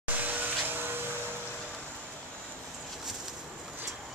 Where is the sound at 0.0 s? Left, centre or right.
Right.